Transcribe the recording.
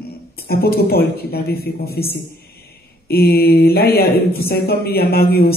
apôtre Paul qui l'avait fait confesser. Et là, vous savez, comme il y a Marie.